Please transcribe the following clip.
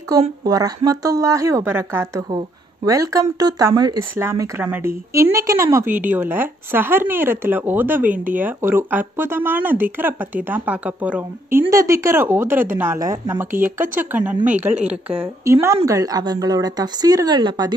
வரஹ்மத்துல்லாஹி வபரகாத்துஹு. Welcome to Tamil Islamic remedy. இன்னைக்கு நம்ம வீடியோல சஹர் நேரத்துல ஓத வேண்டிய ஒரு அற்புதமான திக்கரை பத்தி தான் பார்க்க போறோம். இந்த திக்கரை ஓதுறதுனால நமக்கு எக்கச்சக்க நன்மைகள் இருக்கு. இமாம்கள் அவங்களோட தஃசீர்கள்ல பதிவு